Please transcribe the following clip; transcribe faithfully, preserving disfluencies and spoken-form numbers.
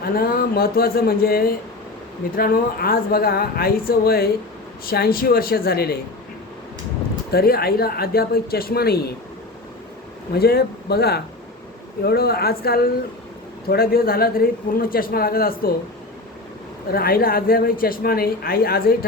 आणि महत्त्वाचं म्हणजे मित्रांनो, आज बघा आईचं वय शहाऐंशी वर्ष झालेलं आहे, तरी आईला अद्यापही चष्मा नाही आहे. म्हणजे बघा, एवढं आजकाल थोडा दिवस झाला तरी पूर्ण चष्मा लागत असतो, तर आईला अद्यापही चष्मा नाही. आई आजही.